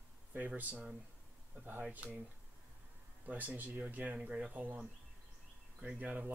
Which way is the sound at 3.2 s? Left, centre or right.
Right.